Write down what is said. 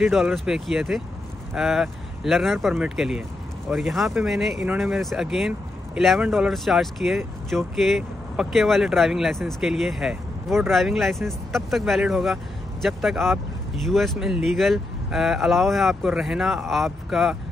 $3 पे किए थे लर्नर परमिट के लिए। और यहाँ पे इन्होंने मेरे से अगेन $11 चार्ज किए, जो कि पक्के वाले ड्राइविंग लाइसेंस के लिए है। वो ड्राइविंग लाइसेंस तब तक वैलिड होगा जब तक आप यूएस में लीगल अलाउ है आपको रहना, आपका।